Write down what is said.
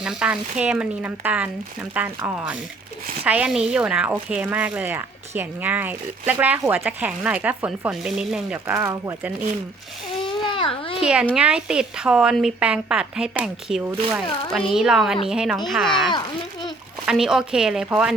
น้ำตาลเข้มอันนี้น้ำตาลอ่อน ใช้อันนี้อยู่นะ โอเคมากเลยอะ่ะ เขียนง่าย แรกๆหัวจะแข็งหน่อยก็ฝนฝนๆไปนิดนึงเดี๋ยวก็หัวจะนิ่ม เขียนง่ายติดทนมีแปรงปัดให้แต่งคิ้วด้วย วันนี้ลองอันนี้ให้น้องถา อันนี้โอเคเลยเพราะว่า